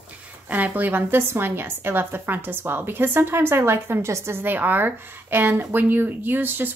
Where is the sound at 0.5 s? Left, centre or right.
Right.